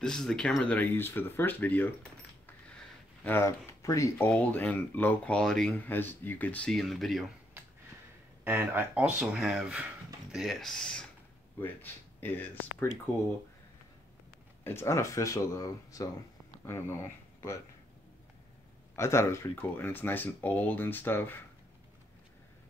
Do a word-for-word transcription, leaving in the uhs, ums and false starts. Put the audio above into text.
This is the camera that I used for the first video. Uh, pretty old and low quality, as you could see in the video. And I also have this, which is pretty cool. It's unofficial though, so I don't know, but I thought it was pretty cool, and it's nice and old and stuff.